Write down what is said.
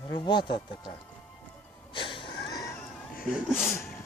Робота така.